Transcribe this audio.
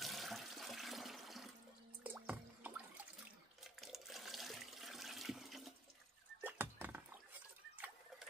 (no speech)